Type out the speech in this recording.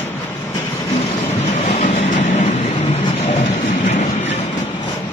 (no speech)